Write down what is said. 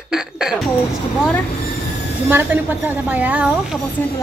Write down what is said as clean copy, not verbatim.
Posto, bora. Gilmara tá indo pra trabalhar, ó, com a bolsinha do